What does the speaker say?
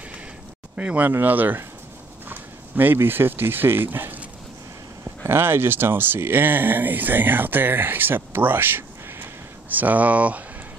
We went another maybe 50 feet. I just don't see anything out there except brush. So.